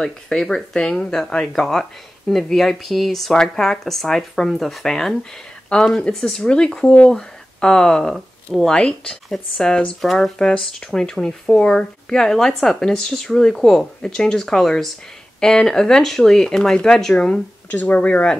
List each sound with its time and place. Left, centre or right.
0.3 s speech: centre
17.6 s speech: left